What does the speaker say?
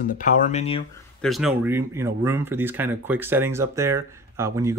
In the power menu, there's no room for these kind of quick settings up there. When you